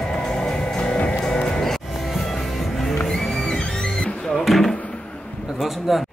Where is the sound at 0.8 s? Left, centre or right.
Left.